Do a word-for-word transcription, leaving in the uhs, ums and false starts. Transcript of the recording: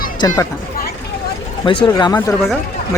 ಚನ್ನಪಟ್ಟಣ, ಮೈಸೂರು ಗ್ರಾಮಾಂತರ ಭಾಗ.